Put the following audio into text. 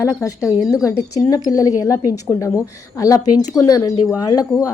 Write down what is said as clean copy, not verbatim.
చాలా కష్టం. ఎందుకంటే చిన్న పిల్లలకి ఎలా పెంచుకుంటామో అలా పెంచుకున్నానండి. వాళ్లకు.